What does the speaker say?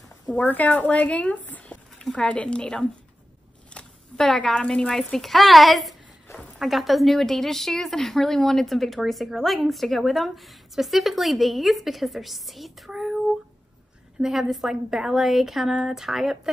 Workout leggings. Okay, I didn't need them, but I got them anyways because I got those new Adidas shoes and I really wanted some Victoria's Secret leggings to go with them. Specifically these because they're see-through and they have this like ballet kind of tie-up thing.